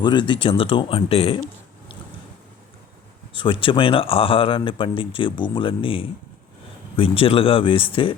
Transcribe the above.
అభివృద్ధి చెందటం అంటే స్వచ్ఛమైన ఆహారాన్ని పండించే భూములన్నీ వెంచర్లుగా వేస్తే.